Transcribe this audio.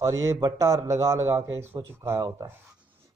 और ये बट्टा लगा लगा के इसको चिपकाया होता है।